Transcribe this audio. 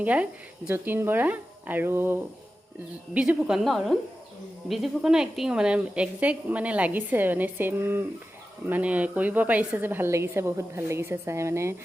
গাৰ্গ, যতীন বৰা আৰু বিজু ফুকন ন অৰুণ? বিজু ফুকনৰ এক্টিং মানে একজেক্ট মানে লাগিছে, মানে ছেইম মানে কৰিব পাৰিছে যে ভাল লাগিছে, বহুত ভাল লাগিছে চাই মানে।